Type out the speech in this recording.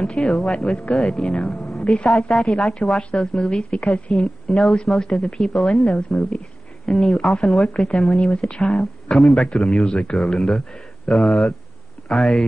Too, what was good, you know. Besides that, he liked to watch those movies because he knows most of the people in those movies, and he often worked with them when he was a child. Coming back to the music, Linda, I